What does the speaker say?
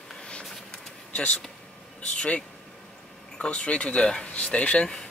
Just go straight to the station.